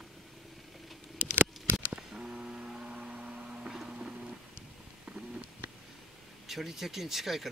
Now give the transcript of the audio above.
距離的に近いから。